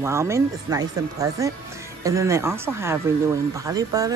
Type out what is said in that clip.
It's nice and pleasant. And then they also have renewing body butter.